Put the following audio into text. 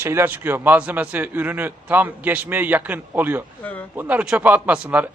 Şeyler çıkıyor. Malzemesi, ürünü tam geçmeye yakın oluyor. Evet. Bunları çöpe atmasınlar.